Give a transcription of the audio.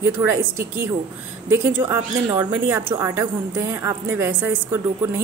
ये थोड़ा स्टिकी हो। देखें, जो आपने नॉर्मली आप जो आटा गूंथते हैं आपने वैसा इसको डो को नहीं।